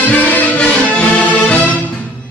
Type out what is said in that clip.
(no speech)